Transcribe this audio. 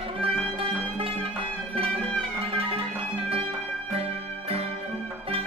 (no speech)